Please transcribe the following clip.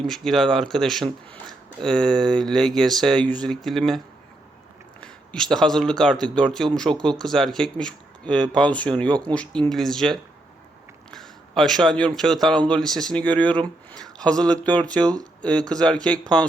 Giren arkadaşın LGS yüzdelik dilimi. İşte hazırlık artık 4 yılmış okul, kız erkekmiş, pansiyonu yokmuş, İngilizce. Aşağı iniyorum, Kağıthane Anadolu Lisesi'ni görüyorum. Hazırlık 4 yıl, kız erkek, pansiyon.